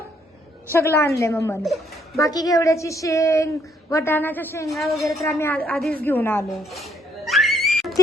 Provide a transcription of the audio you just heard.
सगळं आणलंय मम्माने. बाकी घेवड्याची शेंग, वटाणाच्या शेंगा वगैरे तर आम्ही आधीच घेऊन आलो.